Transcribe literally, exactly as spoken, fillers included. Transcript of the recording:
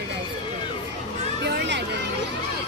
Pure leather.